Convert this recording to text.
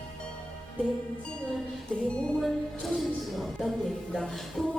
내 인생을, 내 몸을 조질 수는 없다는 얘기입니다.